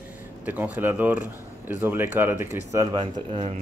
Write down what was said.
Este congelador es doble cara de cristal, va